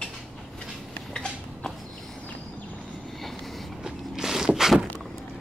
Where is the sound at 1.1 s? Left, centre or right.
Centre.